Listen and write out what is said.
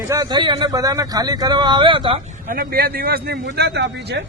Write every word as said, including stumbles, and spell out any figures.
ભેગા થઈ અને બધાને ખાલી કરવા આવ્યા હતા અને બે દિવસની મુદત આપી છે.